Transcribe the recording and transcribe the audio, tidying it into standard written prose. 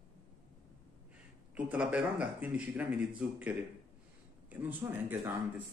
Tutta la bevanda ha 15 grammi di zuccheri, che non sono neanche tanti.